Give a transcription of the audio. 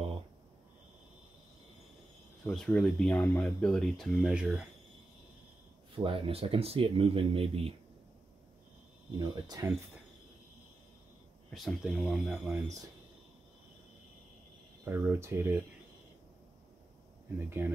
So it's really beyond my ability to measure flatness. I can see it moving maybe, you know, a tenth or something along that lines. If I rotate it, and again.